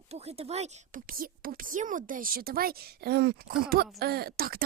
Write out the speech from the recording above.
Поки давай поп'ємо дещо. Давай Каву. Так.